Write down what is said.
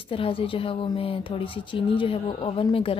इस तरह से जो है वो मैं थोड़ी सी चीनी जो है वो ओवन में गर्म।